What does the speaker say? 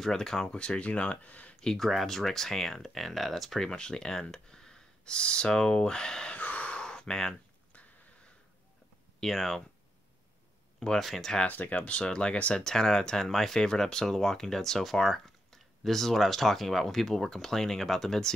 If you read the comic book series, you know it. He grabs Rick's hand, and that's pretty much the end. So, man, you know, what a fantastic episode. Like I said, 10 out of 10. My favorite episode of The Walking Dead so far. This is what I was talking about when people were complaining about the mid-season.